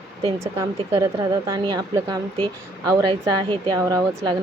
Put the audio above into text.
त्यांचं काम ते करत राहतात आणि आपलं काम ते आवरायचं आहे, ते आवरावंच लागणार.